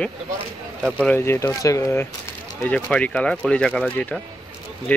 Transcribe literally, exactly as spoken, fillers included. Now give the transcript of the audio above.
তারপরে এই যে এটা হচ্ছে এই যে খয়েরি কালার, কলিজা কালার যেটা।